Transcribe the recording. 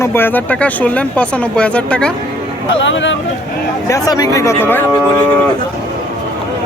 90,000 টাকা শুনলেন, 95,000 টাকা। বেচা বিক্রি কত ভাই?